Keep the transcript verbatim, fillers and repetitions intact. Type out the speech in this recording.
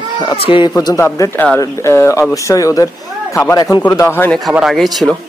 আজকে এই পর্যন্ত আপডেট। আর অবশ্যই ওদের খাবার এখন করে দেওয়া হয়নি, খাবার আগেই ছিল।